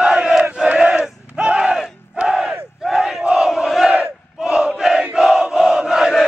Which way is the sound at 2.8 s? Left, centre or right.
Centre.